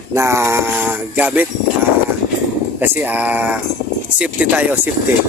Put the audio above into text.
Na gamit. Kasi safety tayo, safety.